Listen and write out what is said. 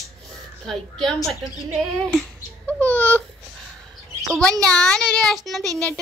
കഴിക്കാൻ പറ്റത്തില്ലേ? ഉമ്മ, ഞാനൊരു കഷ്ണം തിന്നിട്ട്.